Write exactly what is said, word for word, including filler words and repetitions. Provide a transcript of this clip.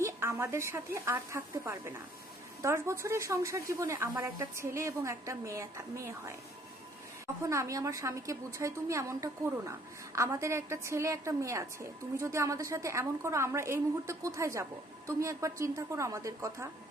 আমাদের সাথে আর থাকতে পারবে না। দশ বছরের সংসার জীবনে আমার একটা ছেলে এবং একটা মেয়ে মেয়ে হয়। তখন আমি আমার স্বামীকে বুঝাই, তুমি এমনটা করো না, আমাদের একটা ছেলে একটা মেয়ে আছে, তুমি যদি আমাদের সাথে এমন করো আমরা এই মুহূর্তে কোথায় যাব, তুমি একবার চিন্তা করো আমাদের কথা।